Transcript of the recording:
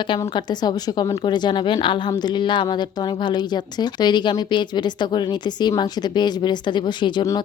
কেমন কাটতেছে অবশ্যই কমেন্ট করে জানাবেন। আলহামদুলিল্লাহ আমাদের তো অনেক ভালোই যাচ্ছে। তো এদিকে আমি পেঁয়াজ বেরেস্তা করে নিতেছি, মাংসতে পেঁয়াজ বেরেস্তা দিব সেই জন্য।